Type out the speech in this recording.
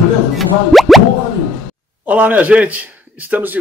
Não vale porra nenhuma. Olá, minha gente. Estamos de